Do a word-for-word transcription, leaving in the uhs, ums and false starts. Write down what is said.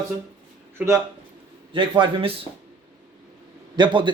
Şurada jack valve'imiz. Depo.